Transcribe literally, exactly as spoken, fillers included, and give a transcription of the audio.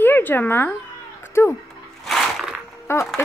Here, Gemma. Këtu. Oh.